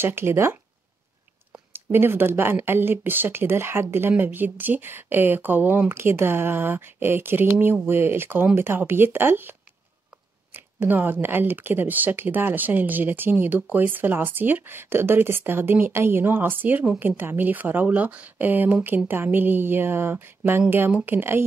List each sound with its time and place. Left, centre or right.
0.0 s speech: right
1.7 s speech: right